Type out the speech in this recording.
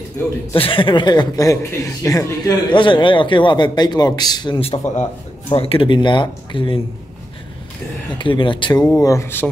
Buildings. Right, okay. Keys usually do. Does it? Right, okay. What about bike logs and stuff like that? Thought it could have been that. It could have been a tool or something.